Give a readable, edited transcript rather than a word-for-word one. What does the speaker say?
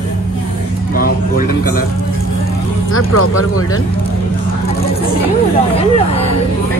Wow, golden color. Not proper golden. Royal royal.